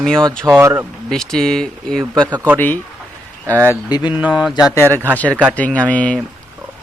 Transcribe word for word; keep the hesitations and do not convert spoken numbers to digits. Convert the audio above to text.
আমিও ঝড় বৃষ্টি উপেক্ষা করি বিভিন্ন জাতের ঘাসের কাটিং আমি।